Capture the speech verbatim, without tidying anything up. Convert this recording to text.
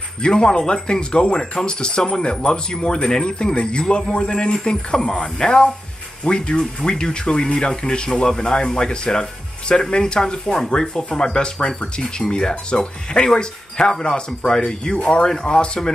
You don't want to let things go when it comes to someone that loves you more than anything, that you love more than anything. Come on now. We do, we do truly need unconditional love. And I am, like I said, I've said it many times before, I'm grateful for my best friend for teaching me that. So anyways, have an awesome Friday. You are an awesome and